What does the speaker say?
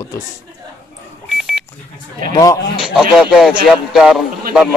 Putus. Bo. Oke, siap ntar.